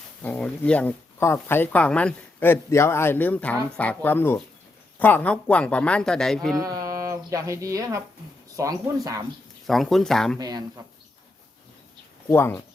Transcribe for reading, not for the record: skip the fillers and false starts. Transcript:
โอ้เลี้ยงคอกไผคอกมัน เออเดี๋ยวไอ้ายลืมถามฝากความรู้คอกเขากว้างประมาณเท่าใดพี่ อยากให้ดีนะครับ2 คูณ 3 2 คูณ 3 แมนครับ กว้าง